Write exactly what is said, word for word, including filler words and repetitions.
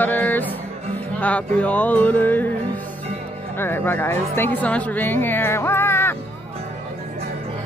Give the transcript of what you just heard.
Happy holidays. All right, bye guys. Thank you so much for being here. Wah!